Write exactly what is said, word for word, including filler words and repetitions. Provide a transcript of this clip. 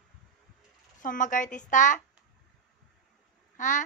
So, mag-artista? Ha?